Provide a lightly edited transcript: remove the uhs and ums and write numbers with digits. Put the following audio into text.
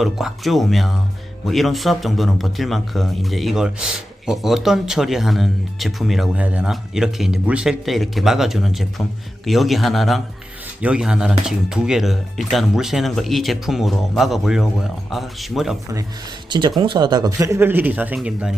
꽉 조으면 뭐 이런 수압 정도는 버틸 만큼 이제 이걸 어떤 처리하는 제품이라고 해야 되나? 이렇게 이제 물 셀 때 이렇게 막아주는 제품. 여기 하나랑 여기 하나랑 지금 두 개를 일단은 물 새는 거 이 제품으로 막아 보려고요. 아, 씨, 머리 아프네. 진짜 공사하다가 별의별 일이 다 생긴다니까.